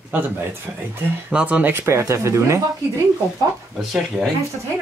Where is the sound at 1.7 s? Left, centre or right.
Right.